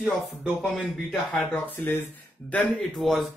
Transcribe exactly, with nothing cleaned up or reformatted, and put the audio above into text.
Of dopamine beta hydroxylase, then it was.